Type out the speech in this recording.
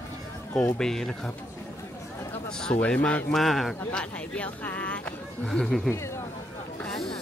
โกเบนะครับ สวยมาก ป๊าถ่ายเบี้ยวค่ะ